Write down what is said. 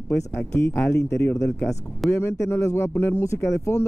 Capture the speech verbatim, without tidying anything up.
pues aquí al interior del casco. Obviamente no les voy a poner música de fondo.